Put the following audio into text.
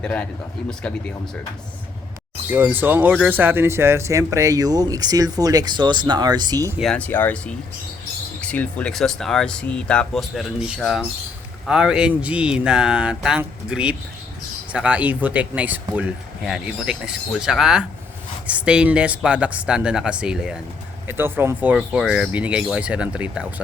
Tira natin to. Imus Cavite Home Service. Yun, so ang order sa atin ni Sir, siyempre yung Exil Full Exhaust na RC. Yan, si RC. Exil Full Exhaust na RC. Tapos meron din siyang RNG na tank grip. Saka Evotech na spool. Yan, Evotech na spool. Saka stainless product stand na nakasale. Ayan. Ito from 4.4, binigay ko kay sir ng 3,000.